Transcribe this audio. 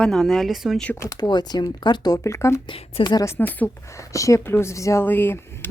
Банани Алісунчику, потім картопелька, це зараз на суп. Ще плюс взяли.